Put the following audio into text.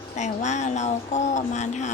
แต่ว่าเราก็มาท